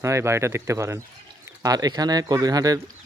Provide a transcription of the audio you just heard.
আপনারা এই বাড়িটা দেখতে পারেন। আর এখানে কবিরহাটের।